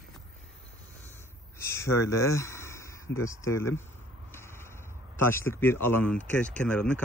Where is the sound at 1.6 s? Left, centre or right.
Centre.